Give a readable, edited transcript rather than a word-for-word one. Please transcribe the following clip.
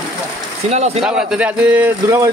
Sinalo, sinalo. Te আজি দুৰ্গা।